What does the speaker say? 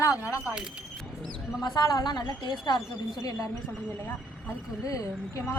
அதனால காய் நம்ம மசாலாலாம் நல்லா டேஸ்ட்டாக இருக்குது அப்படின்னு சொல்லி எல்லாருமே சொல்கிறீங்க இல்லையா? அதுக்கு வந்து முக்கியமாக.